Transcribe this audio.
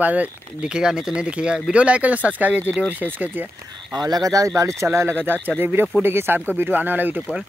दिखेगा, नहीं तो नहीं दिखेगा। वीडियो लाइक करिए, सब्सक्राइब कीजिए और शेयर कीजिए। और लगातार बारिश चला है, लगातार चलिए वीडियो फुल देखिए, शाम को वीडियो आने वाला है यूट्यूब पर।